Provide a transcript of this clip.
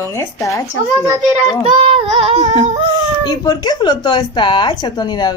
Esta hacha Vamos a tirar todo. ¿Y por qué flotó esta hacha, Tony David?